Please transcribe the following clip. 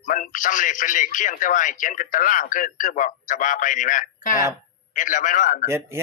มันซ้ำเลขเป็นเลขเคียง แต่ว่าให้เขียนเป็นตาราง คือบอกสบาไปนี่แหม ค่ะ ครับ เฮ็ดแล้วแม่นว่าอันนั้น เฮ็ด